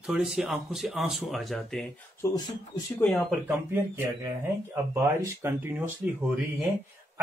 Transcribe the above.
थोड़ी सी आंखों से आंसू आ जाते हैं। सो उसी को यहाँ पर कंपेयर किया गया है कि अब बारिश कंटिन्यूअसली हो रही है।